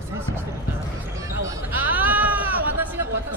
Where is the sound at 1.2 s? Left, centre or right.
Centre.